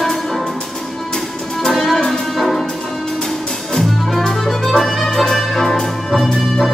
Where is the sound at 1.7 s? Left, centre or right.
Centre.